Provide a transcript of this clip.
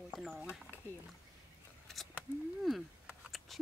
អូយតំណងខៀម។